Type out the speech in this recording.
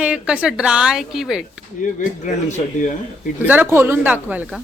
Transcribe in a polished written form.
हे कसं, ड्राय की वेट? हे वेट ग्राइंडिंग साठी आहे. इडली. जरा खोलून दाखवाल का?